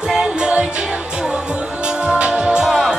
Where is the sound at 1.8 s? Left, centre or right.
Centre.